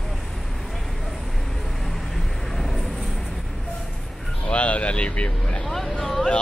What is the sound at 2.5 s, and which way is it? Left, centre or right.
Vehicle, centre.